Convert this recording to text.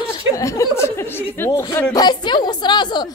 Бәсе, ол сразу.